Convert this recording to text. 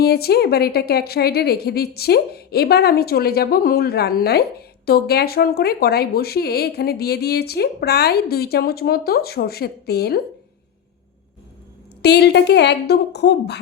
নিয়েছি। এবার এটাকে এক সাইডে রেখে দিচ্ছি। এবার আমি চলে যাব মূল রান্নায়। তো গ্যাস অন করে কড়াই বসিয়ে এখানে দিয়ে দিয়েছি প্রায় 2 চামচ মতো সর্ষের তেল। তেলটাকে একদম খুব